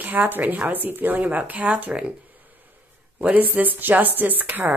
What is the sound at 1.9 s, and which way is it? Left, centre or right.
Speech, right.